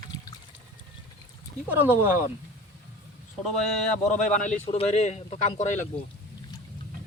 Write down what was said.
কি করন যাবো এখন? ছোট ভাই বড় ভাই বানাইলি ছোট ভাই রে তো কাম করাই লাগবো।